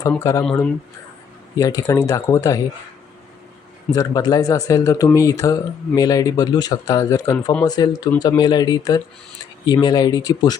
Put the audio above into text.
करा म्हणून या ठिकाणी दाखवत आहे. जर बदलायचं असेल तर तुम्ही इथं मेल ID बदलू शकता. जर कन्फर्म असेल तुमचा मेल ID तर ईमेल IDची पुष्टी.